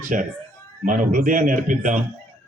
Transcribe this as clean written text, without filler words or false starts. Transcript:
మన హృదయాన్ని అర్పిద్దాం.